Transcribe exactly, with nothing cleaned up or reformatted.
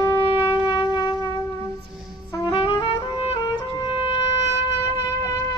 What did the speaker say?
(no speech)